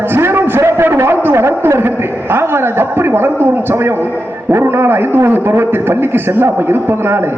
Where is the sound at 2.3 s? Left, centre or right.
Right.